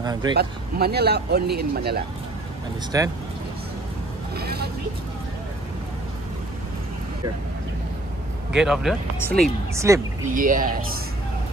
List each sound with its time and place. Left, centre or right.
0.0 s a sound: centre
0.4 s speech: right
2.9 s a woman's voice: centre
4.4 s vehicle: right
8.5 s speech: centre
9.8 s a woman's voice: centre
10.3 s speech: right